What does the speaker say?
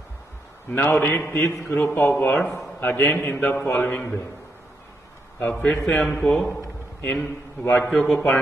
Now read this group of words again in the following way. अब फिर से हमको इन वाक्यों को पढ़ना।